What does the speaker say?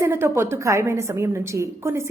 జనసేనతో పొత్తు ఖాయమైన సమయం నుంచి కొన్ని